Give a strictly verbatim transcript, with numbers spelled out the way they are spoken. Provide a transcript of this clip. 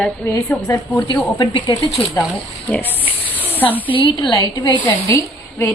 వేసి ఒకసారి పూర్తిగా ఓపెన్ పిక్ అయితే చూద్దాము. Yes. Complete light weight అండి.